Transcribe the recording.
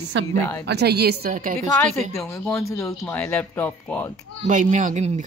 Submit. अच्छा, ये इस तरह का है कुछ, ठीक है। दिखा सकते होंगे कौन से लोग तुम्हारे लैपटॉप को आगे। भाई, मैं आगे नहीं।